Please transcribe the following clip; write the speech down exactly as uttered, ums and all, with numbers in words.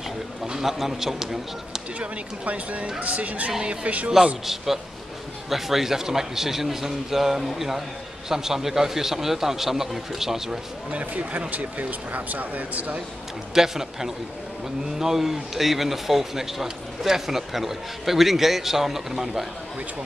For it. None, none at all, to be honest. Did you have any complaints with any decisions from the officials? Loads, but referees have to make decisions, and um, you know, sometimes they go for you, sometimes they don't. So I'm not going to criticise the ref. I mean, a few penalty appeals perhaps out there today. Definite penalty. With no, even the fourth next to us, definite penalty. But we didn't get it, so I'm not going to moan about it. Which one?